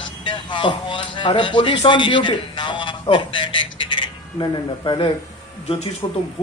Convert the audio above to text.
अरे police on duty. नहीं नहीं नहीं, पहले जो चीज को तुम।